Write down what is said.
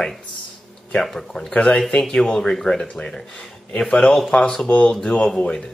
Capricorn, because I think you will regret it later. If at all possible, do avoid it.